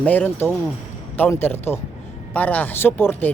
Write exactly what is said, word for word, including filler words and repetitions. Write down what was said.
Mayroon tong counter to para supported.